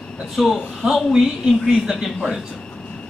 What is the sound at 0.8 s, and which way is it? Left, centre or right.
Speech, right.